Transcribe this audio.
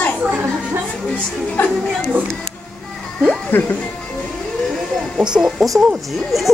お掃除？